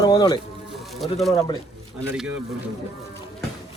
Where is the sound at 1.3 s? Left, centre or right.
Centre.